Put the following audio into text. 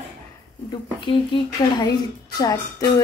डुबके की कढ़ाई चाटते हुए।